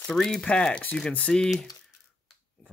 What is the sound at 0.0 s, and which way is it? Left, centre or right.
Speech, centre.